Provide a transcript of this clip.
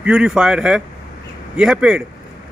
Purifier है यह पेड़।